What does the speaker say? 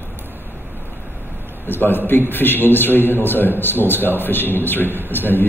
There's both big fishing industry and also small-scale fishing industry that's now using.